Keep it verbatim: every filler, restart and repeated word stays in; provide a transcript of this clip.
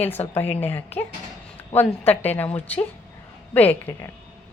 ಮೇಲೆ ಸ್ವಲ್ಪ ಎಣ್ಣೆ ಹಾಕಿ ಒಂದು ತಟ್ಟೆನ ಮುಚ್ಚಿ ಬೇಯಕ್ಕಿಡೋಣ.